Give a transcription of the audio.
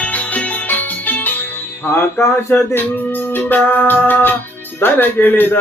ಆಕಾಶದಿಂದ ಧರೆಗಿಳಿದ.